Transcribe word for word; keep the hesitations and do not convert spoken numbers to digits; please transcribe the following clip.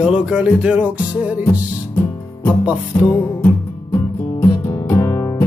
Άλλο καλύτερο ξέρεις απ' αυτό.